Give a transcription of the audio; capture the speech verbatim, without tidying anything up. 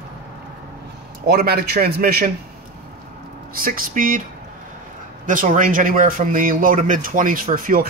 Automatic transmission, six speed. This will range anywhere from the low to mid twenties for fuel.